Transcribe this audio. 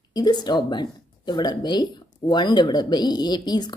இது stop band divided by 1 divided by AP.